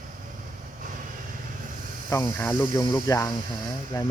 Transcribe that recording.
ต้องหาลูกยงลูกยางหาอะไร